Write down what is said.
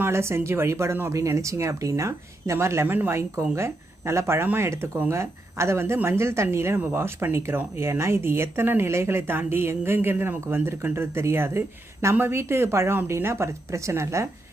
மாலை செஞ்சு வழிபடணும் அப்படின்னு நினச்சிங்க அப்படின்னா இந்த மாதிரி லெமன் வாங்கிக்கோங்க. நல்லா பழமாக எடுத்துக்கோங்க. அதை வந்து மஞ்சள் தண்ணியில் நம்ம வாஷ் பண்ணிக்கிறோம். ஏன்னா இது எத்தனை நிலைகளை தாண்டி எங்கெங்கேருந்து நமக்கு வந்திருக்குன்றது தெரியாது. நம்ம வீட்டு பழம் அப்படின்னா பிரச்சனை இல்லை.